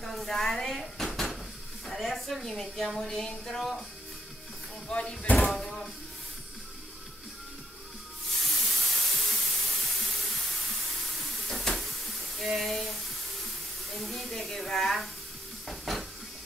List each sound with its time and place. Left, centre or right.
0.0 s dishes: centre
1.9 s speech: centre
4.8 s speech: centre
5.4 s a sound: centre
8.3 s spray: centre
13.9 s speech: centre
15.6 s stir: centre